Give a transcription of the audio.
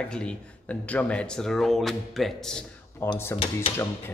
Ugly than drumheads that are all in bits on somebody's drum kit.